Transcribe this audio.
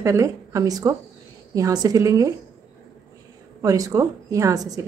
पहले हम इसको यहाँ से सिलेंगे और इसको यहाँ से सिलेंगे।